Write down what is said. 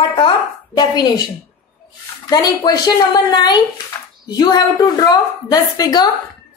A definition. Then in question number 9, you have to draw this figure.